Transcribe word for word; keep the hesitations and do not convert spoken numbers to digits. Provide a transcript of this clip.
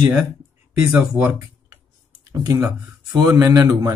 Piece of work. ஓகேங்களா? Four men and woman.